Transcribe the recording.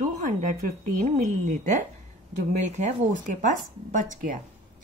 215 millilitre जो milk है वो उसके पास बच गया।